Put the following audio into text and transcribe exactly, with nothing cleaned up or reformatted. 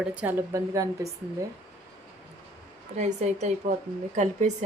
చాలా ఇబ్బందిగా అనిపిస్తుంది. రైస్ అయితే అయిపోతుంది, కలిపేసి.